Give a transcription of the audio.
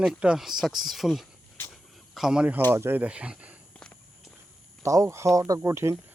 একটা সাকসেসফুল খামারি হওয়া যায় দেখেন, তাও হওয়াটা কঠিন।